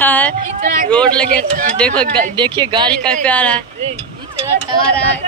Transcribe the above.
है रोड, लेकिन देखो देखिए गाड़ी कैसे आ रहा है।